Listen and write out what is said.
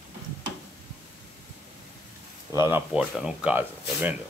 Lá na porta, não casa, tá vendo?